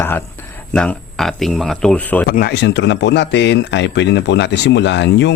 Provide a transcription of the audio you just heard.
Lahat ng ating mga tools. So pag naisentro na po natin ay pwede na po natin simulan yung